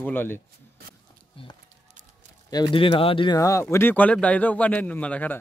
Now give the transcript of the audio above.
ဖိလီၤလံ. ကဲ ဒ်လံနီၤ ဒ်လံနီၤ ဝဲဒ်ကွၢ်လၢပဒၣ်အံၤတဘၣ်န့ၣ် နမၤတၢ်ခါတၢ်.